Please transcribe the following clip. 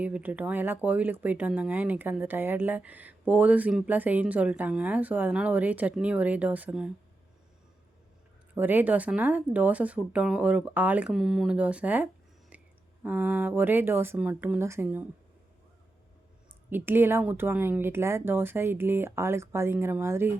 விட்டுட்டோம். எல்லாம் கோவிலுக்கு போயிட்டு வந்தாங்க. இன்றைக்கி அந்த டயர்டில் போதும் சிம்பிளாக செய்யுன்னு சொல்லிட்டாங்க. ஸோ அதனால் ஒரே சட்னி ஒரே தோசைங்க. ஒரே தோசைனா தோசை சுட்டோம். ஒரு ஆளுக்கு மூணு தோசை. ஒரே தோசை மட்டும்தான் செஞ்சோம். இட்லியெல்லாம் ஊற்றுவாங்க எங்கள் வீட்டில். தோசை இட்லி ஆளுக்கு பாதிங்கிற மாதிரி.